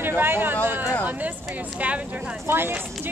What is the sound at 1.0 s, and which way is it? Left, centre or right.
Speech, right.